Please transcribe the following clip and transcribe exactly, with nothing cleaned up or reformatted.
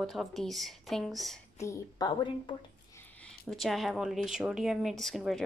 Both of these things, the power input, which I have already showed you, I've made this converter.